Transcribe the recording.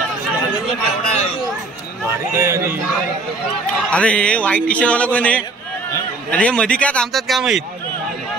अरे, हे white T shirt वाला कोण आहे? अरे, हे मधी काय थांबतात का माहित?